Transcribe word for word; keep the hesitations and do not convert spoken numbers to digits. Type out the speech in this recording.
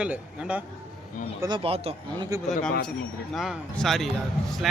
ஏண்டா, இப்போ தான் பார்த்தோம். உனக்கு இப்போ தான் காமிச்சேன் நான். சாரி.